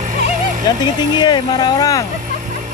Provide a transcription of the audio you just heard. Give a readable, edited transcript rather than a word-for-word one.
Jangan tinggi-tinggi, marah orang.